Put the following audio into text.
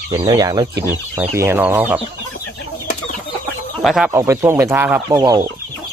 เป็นแนวอยากแนวกินให้พี่ให้น้องเขาครับ ไปครับออกไปท่วงเป็นท่าครับบ่เว้า